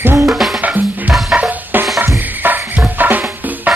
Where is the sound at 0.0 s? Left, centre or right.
Right.